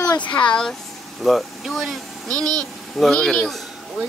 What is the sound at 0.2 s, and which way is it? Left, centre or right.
Speech, left.